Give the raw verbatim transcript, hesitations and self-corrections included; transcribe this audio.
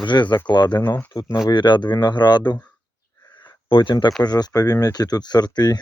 Вже закладено тут новий ряд винограду. Потім також розповім, які тут сорти.